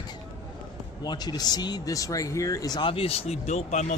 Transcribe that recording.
I want you to see this right here is obviously built by